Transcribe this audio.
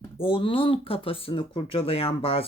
Onun kafasını kurcalayan bazı